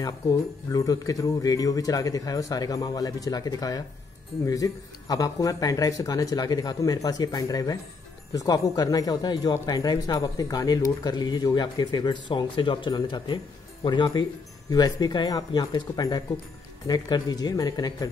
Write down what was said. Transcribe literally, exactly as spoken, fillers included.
आपको ब्लूटूथ के through radio भी चला के दिखाया और सारेगामा वाला भी चला के दिखाया म्यूज़िक। अब आपको मैं पेन ड्राइव से गाना चला के दिखाता हूँ। मेरे पास ये पेन ड्राइव है, तो इसको आपको करना क्या होता है, जो आप पेन ड्राइव से आप अपने गाने लोड कर लीजिए, जो भी आपके फेवरेट सॉन्ग्स हैं जो आप चलाना चाहते हैं। और यहाँ पे U S B का है, आप यहाँ पे इसको पेन ड्राइव को कनेक्ट कर दीजिए। मैंने कनेक्ट कर।